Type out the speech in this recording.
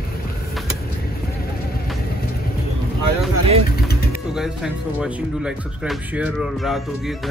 आ जाओ सारे। So guys thanks for watching, do like subscribe share. और रात हो गई।